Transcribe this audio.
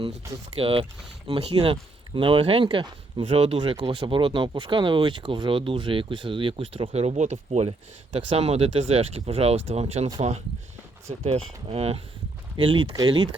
Ну, тут така махіна нелегенька, вже одужає якогось оборотного пушка невеличкого, вже одужає якусь трохи роботу в полі. Так само ДТЗшки, пожалуйста, вам Чанфа. Це теж елітка, елітка.